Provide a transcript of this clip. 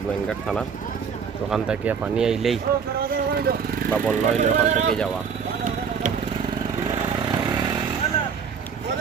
গোয়াইনঘাট থানার। ওখান থেকে পানি আইলেই বা বন্যা হইলে ওখান থেকে যাওয়া।